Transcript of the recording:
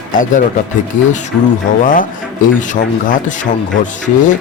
11টা থেকে শুরু হওয়া এই সংঘাত সংঘর্ষে।